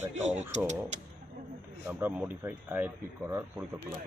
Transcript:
একটা অংশ আমরা মডিফাইড আইআরপি করার পরিকল্পনা।